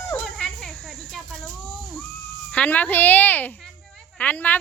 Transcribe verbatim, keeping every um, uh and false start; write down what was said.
พูดหันแห่สวัสดีจ้าปะลุง หันมาพี่ หันมา